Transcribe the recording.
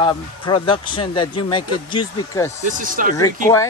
Production that you make it just because This is stock.